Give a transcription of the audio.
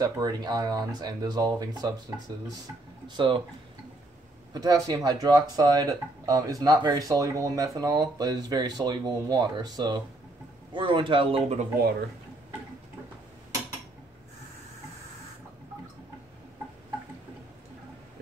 Separating ions and dissolving substances. So potassium hydroxide is not very soluble in methanol, but it is very soluble in water. So we're going to add a little bit of water.